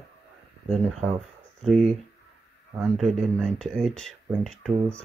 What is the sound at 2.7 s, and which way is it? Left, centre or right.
Speech, centre.